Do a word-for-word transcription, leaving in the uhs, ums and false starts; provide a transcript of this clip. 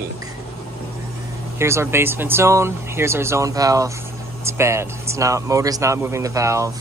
Here's our basement zone. Here's our zone valve. It's bad. It's not, motor's not moving the valve.